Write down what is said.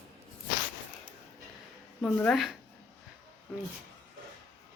বন্ধুরা, আমি।